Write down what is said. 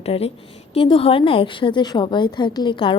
কিন্তু হয় না, একসাথে সবাই থাকলে কারো।